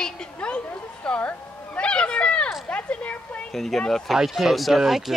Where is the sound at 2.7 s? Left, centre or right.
Left.